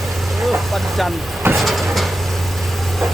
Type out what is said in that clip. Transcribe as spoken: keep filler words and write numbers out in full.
เออปันจันทร์